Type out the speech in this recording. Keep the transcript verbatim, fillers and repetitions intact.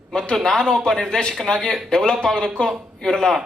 ಮತ್ತು ನಾನು ಒಬ್ಬ ನಿರ್ದೇಶಕನಾಗಿ ಡೆವಲಪ್ ಆಗೋದಕ್ಕೂ ಇವರೆಲ್ಲ.